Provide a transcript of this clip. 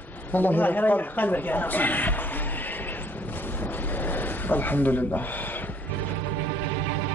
الله يريح قلبك يا ناصر. الحمد لله.